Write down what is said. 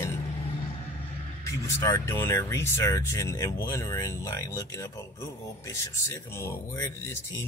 And people start doing their research and wondering, like looking up on Google, Bishop Sycamore, where did this team